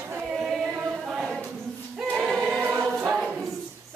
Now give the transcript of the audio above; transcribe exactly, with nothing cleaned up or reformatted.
Hail Titans! Hail Titans!